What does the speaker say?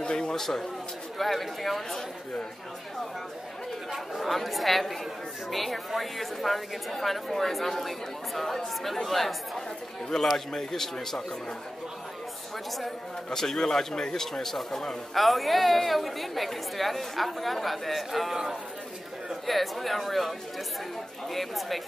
Anything you want to say? Do I have anything I want to say? Yeah. I'm just happy. Being here 4 years and finally getting to the Final Four is unbelievable. So I'm just really blessed. You realize you made history in South Carolina. What'd you say? I said you realize you made history in South Carolina. Oh, yeah, we did make history. I forgot about that. Yeah, it's really unreal just to be able to make